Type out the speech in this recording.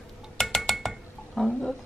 Hangt dat?